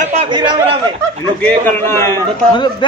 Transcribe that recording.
भाभी राम राम है। इन्हों क्या करना है? मतलब।